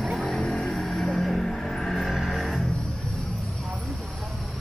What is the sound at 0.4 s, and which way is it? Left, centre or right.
Vehicle, centre.